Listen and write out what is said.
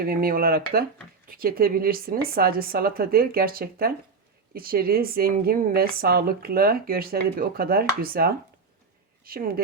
Yemeği olarak da tüketebilirsiniz. Sadece salata değil, gerçekten içeriği zengin ve sağlıklı. Görseli bir o kadar güzel. Şimdi.